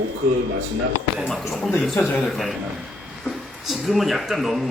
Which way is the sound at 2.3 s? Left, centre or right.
Centre.